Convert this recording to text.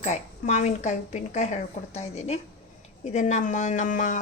ಮಾವಿನಕಾಯಿ ಉಪ್ಪಿನಕಾಯಿ ಹೇಳ್ಕೊಡ್ತಾ ಇದ್ದೀನಿ. ಇದನ್ನು ನಮ್ಮ.